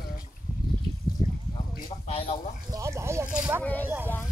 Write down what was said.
Bắt tay lâu lắm. Để vô cái bóp vậy rồi.